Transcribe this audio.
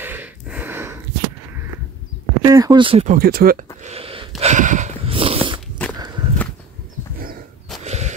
Yeah, we'll just leave pocket to it.